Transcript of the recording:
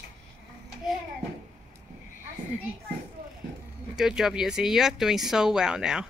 Yeah. I think I saw them. Good job, Yizzy. You're doing so well now.